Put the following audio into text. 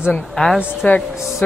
An Aztec.